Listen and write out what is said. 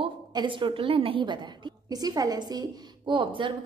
Aristotle ने नहीं बताया। इसी फैलेसी को ऑब्जर्व।